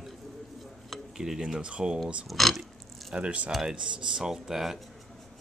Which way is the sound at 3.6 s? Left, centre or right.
Centre.